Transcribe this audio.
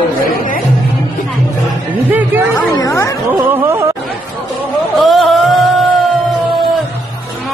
Oh.